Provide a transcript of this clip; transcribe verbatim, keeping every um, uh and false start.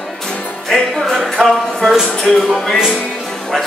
They were a comfort to me. When